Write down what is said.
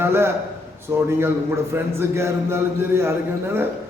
So நீங்கள் உங்களோட ஃப்ரெண்ட்ஸுக்காக இருந்தாலும் சரி, யாருக்கு இருந்தாலும்.